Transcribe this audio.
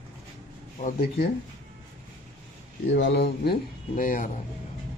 और देखिए ये वाला भी नहीं आ रहा।